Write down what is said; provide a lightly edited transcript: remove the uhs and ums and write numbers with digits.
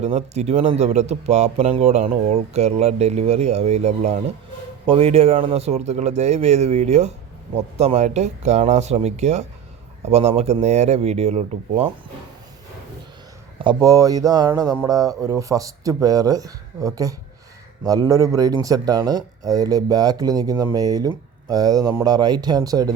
വരുന്നത് തിരുവനന്തപുരത്ത് പാപ്പനംകോടാണ്. All Kerala delivery available ആണ്. അപ്പോൾ വീഡിയോ കാണുന്ന സുഹൃത്തുക്കളെ, ദയവേത് വീഡിയോ മൊത്തമായിട്ട് കാണാൻ ശ്രമിക്കുക. അപ്പോൾ നമുക്ക് നേരെ വീഡിയോയിലോട്ട് പോവാം. അപ്പോൾ ഇതാണ് നമ്മുടെ ഒരു first pair. Okay, നല്ലൊരു ബ്രീഡിങ് സെറ്റാണ്. അതിൽ ബാക്കിൽ നിൽക്കുന്ന മെയിലും, അതായത് നമ്മുടെ right hand side.